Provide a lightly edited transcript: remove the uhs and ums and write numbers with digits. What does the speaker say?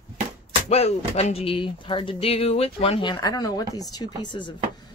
Whoa, bungee. Hard to do with one hand. I don't know what these two pieces of